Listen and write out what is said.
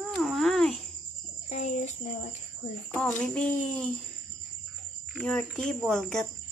Oh, my. I use my watercolor. Oh, maybe your table got.